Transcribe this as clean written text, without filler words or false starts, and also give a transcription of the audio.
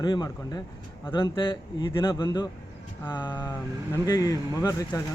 ಮನವಿ ಮಾಡಿಕೊಂಡೆ. ಅದರಂತೆ ಈ ದಿನ ಬಂದು ನಮಗೆ ಈ ಮೊಬೈಲ್ ರೀಚಾರ್ಜ್.